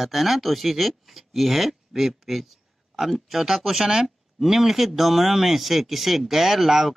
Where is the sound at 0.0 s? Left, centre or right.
Centre.